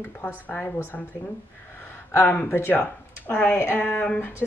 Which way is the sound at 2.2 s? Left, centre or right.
Left.